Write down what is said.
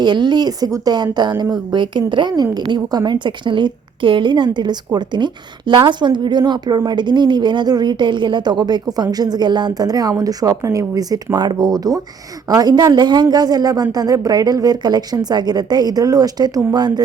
ಎಲ್ಲಿ ಸಿಗುತ್ತೆ ಅಂತ ನಿಮಗೆ ಬೇಕೆಂದರೆ ನಿಮಗೆ ನೀವು ಕಮೆಂಟ್ ಸೆಕ್ಷನಲ್ಲಿ ಕೇಳಿ, ನಾನು ತಿಳಿಸ್ಕೊಡ್ತೀನಿ. ಲಾಸ್ಟ್ ಒಂದು ವೀಡಿಯೋನೂ ಅಪ್ಲೋಡ್ ಮಾಡಿದ್ದೀನಿ. ನೀವೇನಾದರೂ ರೀಟೈಲ್ಗೆಲ್ಲ ತೊಗೋಬೇಕು ಫಂಕ್ಷನ್ಸ್ಗೆಲ್ಲ ಅಂತಂದರೆ ಆ ಒಂದು ಶಾಪ್ನ ನೀವು ವಿಸಿಟ್ ಮಾಡಬಹುದು. ಇನ್ನು ಲೆಹೆಂಗಾಸ್ ಎಲ್ಲ ಬಂತಂದರೆ bridal wear collections ಆಗಿರುತ್ತೆ. ಇದರಲ್ಲೂ ಅಷ್ಟೇ ತುಂಬ ಅಂದರೆ.